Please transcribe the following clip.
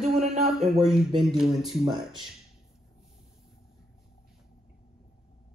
Doing enough and where you've been doing too much.